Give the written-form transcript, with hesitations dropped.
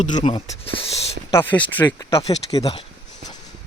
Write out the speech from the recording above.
Rudranath, toughest trek, toughest Kedar.